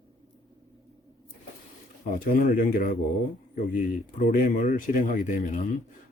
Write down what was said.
전원을 연결하고 여기 프로그램을 실행하게 되면은